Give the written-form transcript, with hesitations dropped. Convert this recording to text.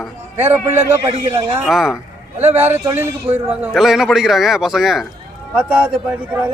வேற பிள்ளைங்க படிக்கிறாங்க. எல்லாம் வேற தொழிலுக்கு போயிருவாங்க. எல்லாம் என்ன படிக்கிறாங்க பசங்க? 10வது படிக்கிறாங்க.